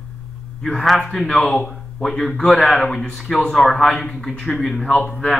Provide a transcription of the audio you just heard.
You have to know what you're good at and what your skills are and how you can contribute and help them.